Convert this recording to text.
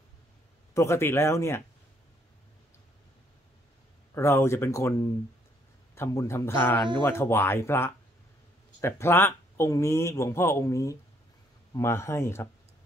ปกติแล้วเนี่ย เราจะเป็นคน ทำบุญทำทานหรือว่าถวายพระ แต่พระองค์นี้หลวงพ่อองค์นี้ มาให้ครับ